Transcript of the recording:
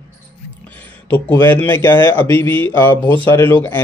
तो कुवैत में क्या है, अभी भी बहुत सारे लोग।